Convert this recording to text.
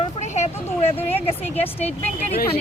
তারপরে হ্যাঁ তো দৌড়ে দৌড়ে গেছে গিয়ে স্টেট ব্যাংকের এখানে।